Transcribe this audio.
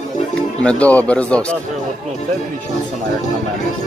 Медова Березовська. Даже от, ну, це отлична ціна, як на мене.